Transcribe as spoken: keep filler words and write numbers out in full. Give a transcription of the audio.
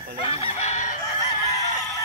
Pala yun.